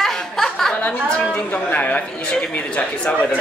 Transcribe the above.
Well, I'm in Team Ding Dong now. I think you should give me the jackets. I'll wear them.